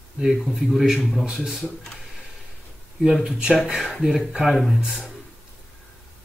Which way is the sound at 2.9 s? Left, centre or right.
Centre.